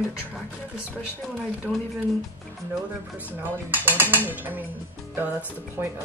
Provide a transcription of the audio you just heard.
Attractive, especially when I don't even know their personality beforehand, which, I mean, duh, that's the point.